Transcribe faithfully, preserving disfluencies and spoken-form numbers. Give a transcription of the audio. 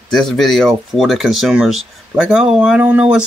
This video for the consumers, like, oh, I don't know what's